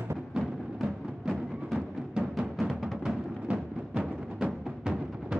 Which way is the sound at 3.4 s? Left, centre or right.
Centre.